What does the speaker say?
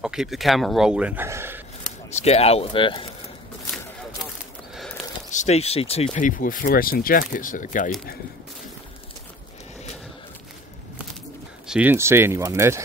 I'll keep the camera rolling. Let's get out of here. Steve see two people with fluorescent jackets at the gate. So you didn't see anyone, Ned?